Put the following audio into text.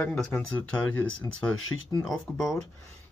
Das ganze Teil hier ist in zwei Schichten aufgebaut.